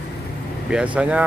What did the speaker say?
Biasanya